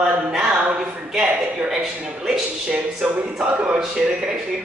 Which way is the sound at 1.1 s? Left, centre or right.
Centre.